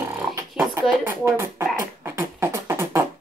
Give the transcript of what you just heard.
He's good or bad.